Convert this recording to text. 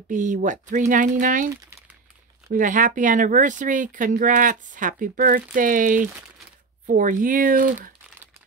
Be what, $3.99? We got happy anniversary, congrats, happy birthday for you.